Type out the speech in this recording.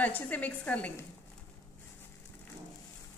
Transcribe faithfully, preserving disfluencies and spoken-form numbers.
अच्छे से मिक्स कर लेंगे।